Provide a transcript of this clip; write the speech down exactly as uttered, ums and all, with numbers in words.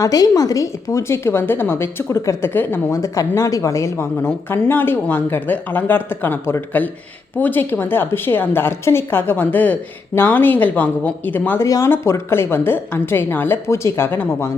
அதே மாதிரி பூஜைக்கு வந்து நம்ம வச்சு கொடுக்கறதுக்கு நம்ம வந்து கண்ணாடி வளையல் வாங்கணும். கண்ணாடி வாங்குறது அலங்காரத்துக்கான பொருட்கள். பூஜைக்கு வந்து அபிஷேக அந்த அர்ச்சனைக்காக வந்து நாணயங்கள் வாங்குவோம். இது மாதிரியான பொருட்களை வந்து அன்றைய நாளில் பூஜைக்காக நம்ம வாங்க.